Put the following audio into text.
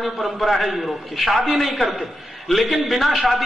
परंपरा है यूरोप की, शादी नहीं करते, लेकिन बिना शादी।